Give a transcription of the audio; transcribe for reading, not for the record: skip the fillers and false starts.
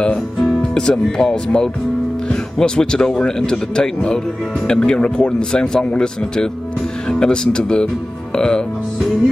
It's in pause mode. We're going to switch it over into the tape mode and begin recording the same song we're listening to, and listen to the